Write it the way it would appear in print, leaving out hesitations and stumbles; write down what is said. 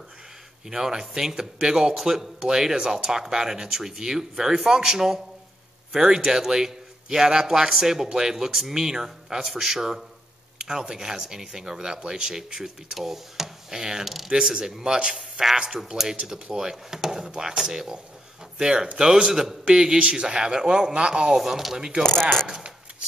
You know, and I think the big old clip blade, as I'll talk about in its review, very functional, very deadly. Yeah, that Black Sable blade looks meaner, that's for sure. I don't think it has anything over that blade shape, truth be told. And this is a much faster blade to deploy than the Black Sable. There, those are the big issues I have. Well, not all of them. Let me go back.